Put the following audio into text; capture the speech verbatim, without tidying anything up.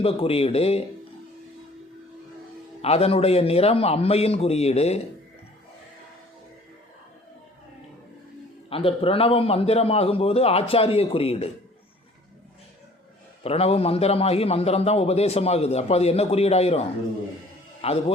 குறியீடு. அதனுடைய நிறம் அம்மையின் குறியீடு. அந்த பிரணவம் மந்திரமாகும்போது ஆச்சாரிய குறியீடு. பிரணவம் மந்திரமாகி மந்திரம்தான் உபதேசமாகுது. அப்போ அது என்ன குறியீடாயிரும்? அதுபோல்.